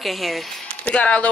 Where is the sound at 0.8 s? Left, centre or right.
Left.